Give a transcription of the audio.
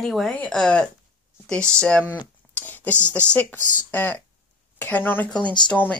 Anyway, this is the sixth canonical installment.